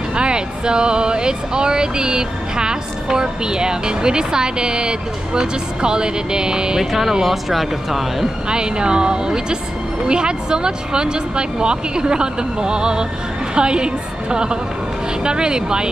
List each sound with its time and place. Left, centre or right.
0.1 s speech: right
6.8 s speech: centre
8.5 s speech: right